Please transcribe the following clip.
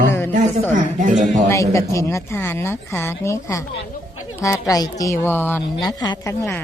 ริญกุศล ในกฐินทานนะคะนี่ค่ะ ผ้าไตรจีวรนะคะ ทั้งหลาย